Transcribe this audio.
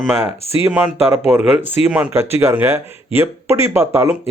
நம்ம சீமான் தரப்பவர்கள், சீமான் கட்சிக்காரங்க எப்படி பார்த்தாலும்.